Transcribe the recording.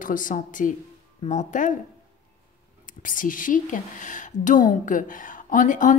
Santé mentale, psychique. Donc, en